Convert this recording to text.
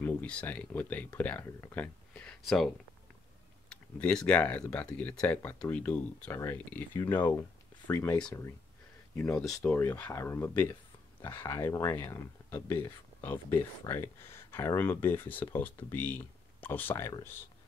Movies say, what they put out here, okay? So this guy is about to get attacked by three dudes, all right? If you know Freemasonry, you know the story of Hiram Abiff, the Hiram Abiff of Biff, right? Hiram Abiff is supposed to be Osiris.